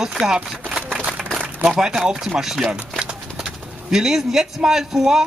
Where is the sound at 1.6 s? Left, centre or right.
Centre.